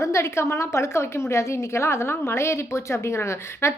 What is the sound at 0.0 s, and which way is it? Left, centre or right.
A woman's voice, left.